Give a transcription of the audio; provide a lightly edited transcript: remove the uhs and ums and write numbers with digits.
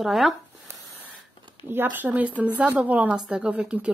Raja. Ja przynajmniej jestem zadowolona z tego, w jakim kierunku.